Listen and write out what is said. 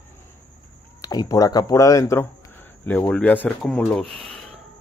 Y por acá por adentro le volví a hacer como los.